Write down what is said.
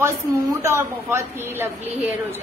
बहुत स्मूथ और बहुत ही लवली हेयर हो जाए।